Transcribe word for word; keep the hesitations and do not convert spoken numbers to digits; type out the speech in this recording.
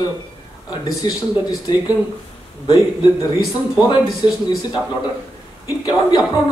Uh, decision that is taken by the, the reason for a decision, is it uploaded? It cannot be uploaded.